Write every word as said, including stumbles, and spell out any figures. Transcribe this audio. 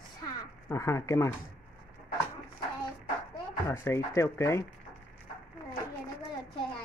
Ajá, ¿qué más? Aceite. Aceite, ok.